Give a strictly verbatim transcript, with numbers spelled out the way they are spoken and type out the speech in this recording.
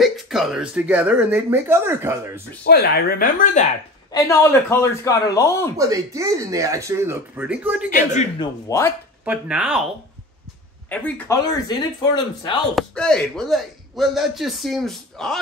Mix colors together and they'd make other colors. Well, I remember that. And all the colors got along. Well, they did, and they actually looked pretty good together. And you know what? But now, every color is in it for themselves. Right. Well, that, well, that just seems odd.